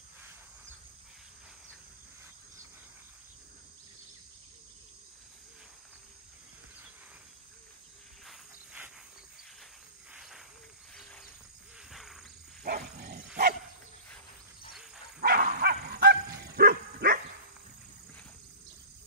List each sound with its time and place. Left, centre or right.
8.3 s cricket: centre
11.9 s wild animals: centre
12.6 s dog: right
15.1 s dog: right